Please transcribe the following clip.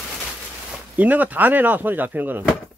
있는 거 다 내놔, 손에 잡히는 거는.